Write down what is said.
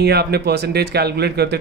है आपने percentage calculate करते।